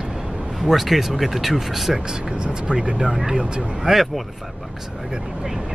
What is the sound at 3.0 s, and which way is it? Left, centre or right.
Speech, centre.